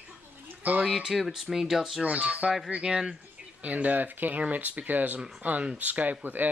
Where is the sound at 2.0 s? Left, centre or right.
Right.